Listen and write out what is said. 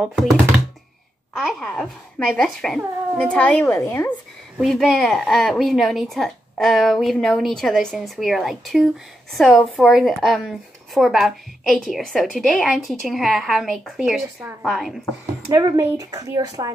Please. I have my best friend, Natalia Williams. We've known each other since we were like 2, so for about 8 years. So today I'm teaching her how to make clear slime. Never made clear slime.